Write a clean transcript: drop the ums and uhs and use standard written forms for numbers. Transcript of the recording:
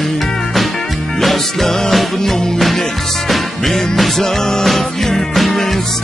Lost love and loneliness, memories of your caress.